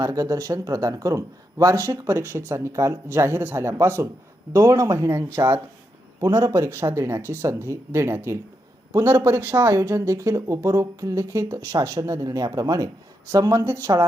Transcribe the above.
मार्गदर्शन प्रदान करून वार्षिक परीक्षेचा निकाल जाहीर झाल्यापासून 2 महिन्यांच्या आत पुनर्परीक्षा देण्याची संधी देण्यात येईल. पुनर्परीक्षा आयोजन देखील उपरोल्लेखित शासन निर्णयाप्रमाणे संबंधित शाळा.